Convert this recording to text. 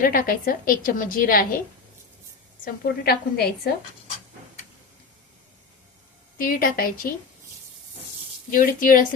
टाकायचं, 1 चम्मच जिरं आहे, संपूर्ण टाकून द्यायचं. तीळ टाकायची, जेवढे तीळ असेल.